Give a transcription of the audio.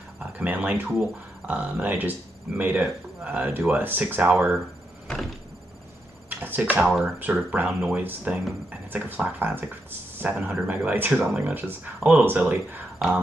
command line tool, and I just made it do a 6-hour sort of brown noise thing, and it's like a FLAC file. It's like 700 megabytes or something, which is a little silly.